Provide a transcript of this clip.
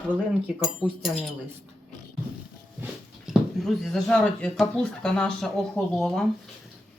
Хвилинки капустяний лист. Друзі, капустка наша охолола.